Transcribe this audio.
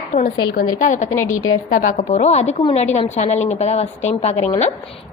ஒன்று சேலுக்கு வந்திருக்கு. அதை பற்றின டீட்டெயில்ஸ் தான் பார்க்க போகிறோம். அதுக்கு முன்னாடி நம்ம சேனல் நீங்கள் இப்போ தான் ஃபஸ்ட் டைம் பார்க்குறீங்கன்னா